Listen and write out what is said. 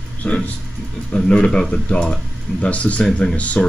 So just a note about the dot. That's the same thing as source.